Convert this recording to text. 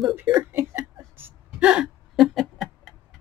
Of your hands.